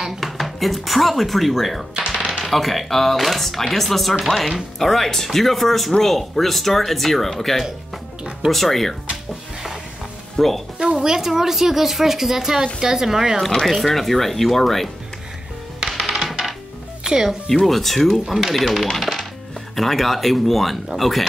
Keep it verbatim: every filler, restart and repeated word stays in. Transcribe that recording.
It's probably pretty rare. Okay, uh, let's, I guess let's start playing. All right, you go first, roll. We're gonna start at zero, okay? We'll start here. Roll. No, we have to roll to see who goes first, because that's how it does in Mario Party. Okay, fair enough, you're right. You are right. Two. You rolled a two? I'm gonna get a one. And I got a one. Okay.